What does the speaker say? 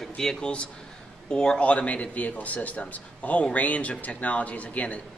Vehicles or automated vehicle systems. A whole range of technologies, again,